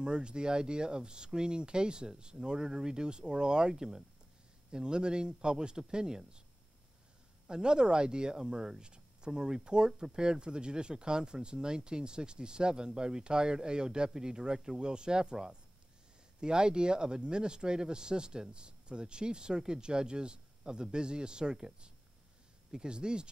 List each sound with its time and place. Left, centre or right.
0.0 s speech: right
7.4 s speech: right